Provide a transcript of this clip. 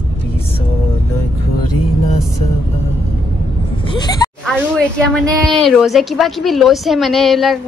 পিছলৈ ঘূৰি নাচাবা। আৰু এতিয়া মানে ৰ'জে কিবা কিবি লৈছে, মানে এইবিলাক।